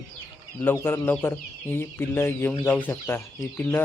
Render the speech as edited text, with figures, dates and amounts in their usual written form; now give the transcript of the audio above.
लवकरात लवकर ही पिल्लं घेऊन जाऊ शकता. ही पिल्लं.